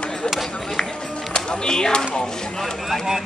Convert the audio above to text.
เอี่ยม